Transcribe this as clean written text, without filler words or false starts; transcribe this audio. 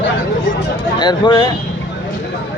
এরপরে।